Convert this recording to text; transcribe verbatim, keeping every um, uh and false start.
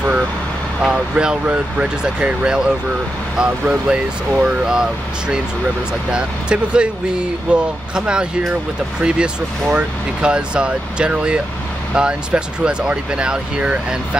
Uh, railroad bridges that carry rail over uh, roadways or uh, streams or rivers like that. Typically, we will come out here with a previous report because uh, generally uh, inspection crew has already been out here and found.